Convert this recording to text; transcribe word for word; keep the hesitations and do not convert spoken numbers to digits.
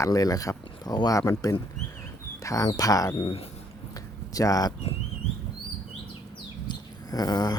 เลยแหละครับ เพราะว่ามันเป็น ทางผ่าน จาก